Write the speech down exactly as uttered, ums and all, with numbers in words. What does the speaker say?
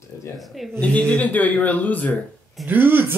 Yeah. If you didn't do it, you were a loser. ルーザ。